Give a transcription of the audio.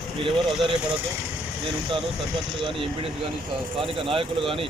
మీరెవరు అధైర్యపడద్దు, నేను ఉంటాను. సర్పంచ్లు కానీ, ఎంపీడీసీ కానీ, స్థానిక నాయకులు కానీ.